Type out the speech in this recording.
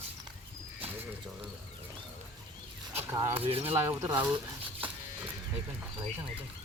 వేడి మీద లాగకపోతే రావు. అయిపోయింది, రైస్ అయిపోయింది.